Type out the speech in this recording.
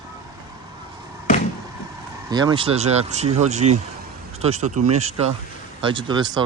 Ja myślę, że jak przychodzi ktoś, kto tu mieszka, a idzie do restauracji,